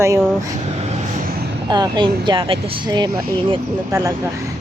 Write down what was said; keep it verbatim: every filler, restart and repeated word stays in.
Yung aking jacket kasi mainit na talaga.